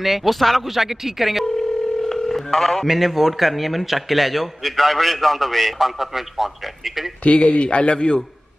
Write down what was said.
ने, वो सारा कुछ जाके ठीक करेंगे। मैंने वोट करनी है, मैंने चक के ले जाओ। The driver is on the way, 5-7 minute पहुंच गए। ठीक है जी। ठीक है जी, I love you.